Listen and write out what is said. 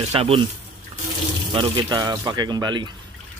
Sabun baru kita pakai kembali.